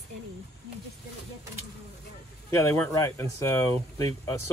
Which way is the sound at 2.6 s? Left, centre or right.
Centre.